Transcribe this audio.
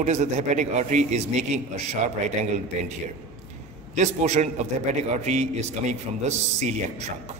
Notice that the hepatic artery is making a sharp right angle bend here. This portion of the hepatic artery is coming from the celiac trunk.